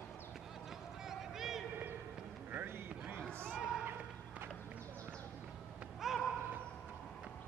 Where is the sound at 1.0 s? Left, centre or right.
Centre.